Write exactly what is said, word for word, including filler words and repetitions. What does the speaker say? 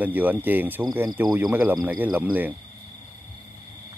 Lên vừa anh chuyền xuống cái anh chui vô mấy cái lùm này cái lụm liền.